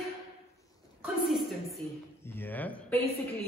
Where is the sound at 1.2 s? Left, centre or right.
Centre.